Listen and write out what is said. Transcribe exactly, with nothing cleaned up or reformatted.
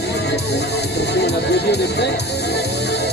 Attention, on applaudit, on est prêt.